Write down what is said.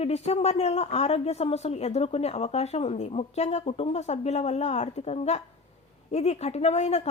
December నెలలో ఆరోగ్య సమస్యలు ఎదుర్కొనే అవకాశం ఉంది. ముఖ్యంగా కుటుంబ సభ్యుల వల్ల ఆర్థికంగా ఇది కఠినమైన.